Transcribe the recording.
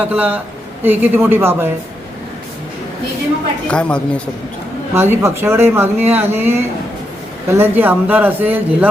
टाकला, तर ही किती मोठी बाब आहे. काय मागणी आहे सर तुमची? माझी पक्षाकडे मागणी आहे आणि कल्याणचे आमदार असेल, जिल्हा.